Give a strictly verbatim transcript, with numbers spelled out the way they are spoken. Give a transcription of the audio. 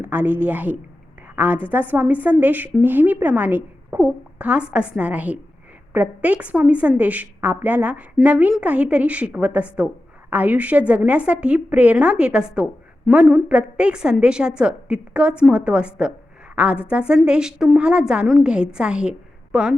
आलेली आहे. आजचा स्वामी संदेश नेहमीप्रमाणे खूप खास असणार आहे. प्रत्येक स्वामी संदेश आपल्याला नवीन काहीतरी शिकवत असतो, आयुष्य जगण्यासाठी प्रेरणा देत असतो. म्हणून प्रत्येक संदेशाचं तितकंच महत्त्व असतं. आजचा संदेश तुम्हाला जाणून घ्यायचा आहे, पण.